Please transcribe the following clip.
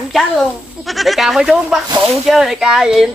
Chết luôn. Đại ca phải xuống bắt phụ chứ, đại ca gì.